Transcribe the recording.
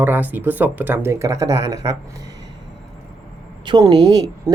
ราศีพฤษภประจำเดือนกรกฎานะครับ ช่วงนี้